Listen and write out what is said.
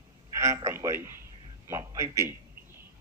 58 22។